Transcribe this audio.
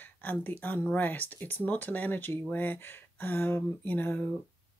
And the unrest. It's not an energy where, you know,